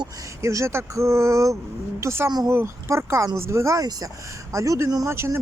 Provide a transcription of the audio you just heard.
І вже так до самого паркану здвигаюся, а люди, ну, наче не.